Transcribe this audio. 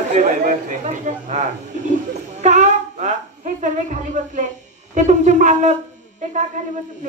बसले बाई, बसले. हा. का हा? हे सर्व खाली बसले, ते तुमचे मालक ते का खाली बसत नाही?